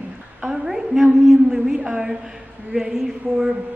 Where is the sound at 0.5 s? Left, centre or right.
Centre.